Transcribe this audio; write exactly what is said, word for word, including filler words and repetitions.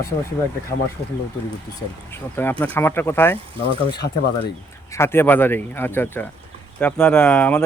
পাশাপাশি একটা খামার সফলভাবে তৈরি করতেছি আর কি। তো আপনার খামারটা কোথায়? আমার কাছে সাথে বাজারেই। সাতিয়া বাজারেই। আচ্ছা আচ্ছা। তো আপনার আহ, আমাদের।